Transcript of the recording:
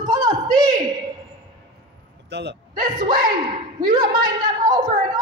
Palestine. Abdullah. This way, we remind them over and